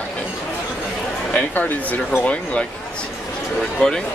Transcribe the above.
Okay. AnyCard is rolling, like recording.